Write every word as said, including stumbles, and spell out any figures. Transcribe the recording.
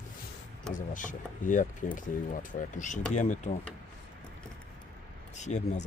No zobaczcie, jak pięknie i łatwo. Jak już wiemy, to jedna.